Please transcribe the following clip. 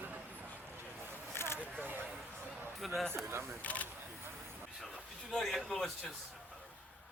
Böyle. Bütün her yeri dolaşacağız.